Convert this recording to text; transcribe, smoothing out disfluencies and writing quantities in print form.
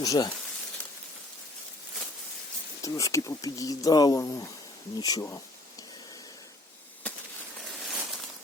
Вже трошки попід'їдало, ну нічого.